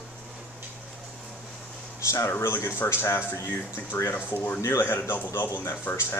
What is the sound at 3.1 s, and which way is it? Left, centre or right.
Speech, left.